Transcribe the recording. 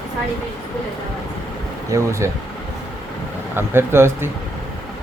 સાડી પહેરી સ્કૂલે જવાનું છે. એવું છે. આમ ફેરતો હસ્તી.